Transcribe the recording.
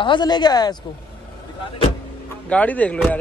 कहाँ से लेके आया इसको? गाड़ी देख लो यार।